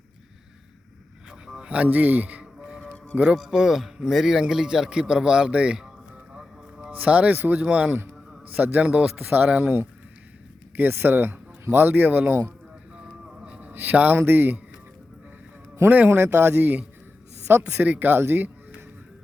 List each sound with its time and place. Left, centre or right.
1.5 s a sound: centre
1.7 s speech: right
2.4 s music: centre
3.1 s speech: right
3.5 s a man's voice: centre
6.3 s music: centre
6.9 s a man's voice: right
7.6 s a man's voice: right
10.8 s speech: right
13.2 s a sound: centre
13.6 s a man's voice: right
15.9 s speech: right
17.5 s speech: right
17.8 s speech: right